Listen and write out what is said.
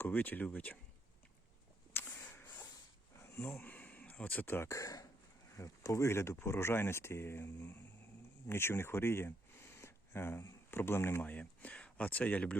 Ковиті любить. Ну, оце так. По вигляду, по урожайності нічим не хворіє, проблем немає. А це я люблю.